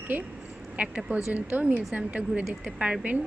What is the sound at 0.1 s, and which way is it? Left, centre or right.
A woman's voice, right.